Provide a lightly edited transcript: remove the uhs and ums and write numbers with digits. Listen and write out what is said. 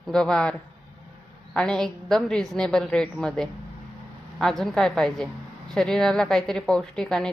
गवार आणि एकदम रिजनेबल रेटमध्ये. अजून काय पाहिजे? शरीराला काहीतरी पौष्टिक आणि.